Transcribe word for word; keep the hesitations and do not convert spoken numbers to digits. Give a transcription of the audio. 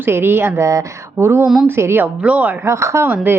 சரி, அந்த உருவமும் சரி, அவ்வளோ அழகாக வந்து.